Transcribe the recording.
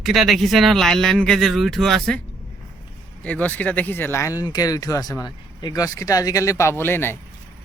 কেইটা দেখিছে নহয়, লাইন লাইনকৈ যে ৰুই থোৱা আছে। এই গছকেইটা দেখিছে, লাইন লাইনকৈ ৰুই থোৱা আছে। মানে এই গছকেইটা আজিকালি পাবলৈ নাই।